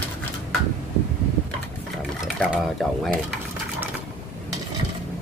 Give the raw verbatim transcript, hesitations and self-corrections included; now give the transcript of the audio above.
Và mình sẽ cho chọn E.